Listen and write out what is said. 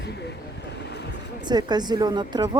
Це якась зелена трава.